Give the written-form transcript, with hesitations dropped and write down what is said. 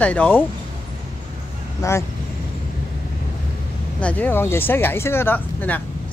Đầy đủ. Đây. Này chú con về xế gãy xíu đó. Đây nè.